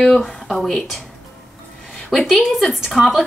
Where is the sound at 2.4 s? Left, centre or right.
Centre.